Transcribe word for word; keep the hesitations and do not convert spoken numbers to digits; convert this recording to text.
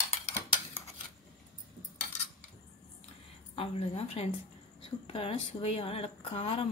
அவ்வளோதான் ஃப்ரெண்ட்ஸ், சூப்பரான சுவையான நல்லா காரம்.